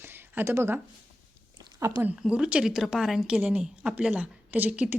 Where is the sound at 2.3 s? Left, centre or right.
Centre.